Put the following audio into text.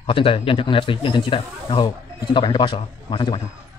好，正在验证 NFC 验证基带，然后已经到80%了，马上就完成了。